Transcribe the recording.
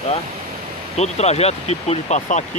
Tá? Todo o trajeto que pude passar aqui.